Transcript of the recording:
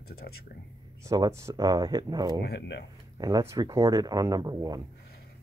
To touchscreen. So let's hit no. I'm gonna hit no. And let's record it on number 1.